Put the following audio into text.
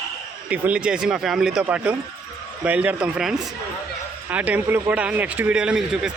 టిఫిన్లు చేసి మా ఫ్యామిలీతో పాటు బయలుదేరుతాం ఫ్రెండ్స్. ఆ టెంపుల్ కూడా నెక్స్ట్ వీడియోలో మీకు చూపిస్తాను.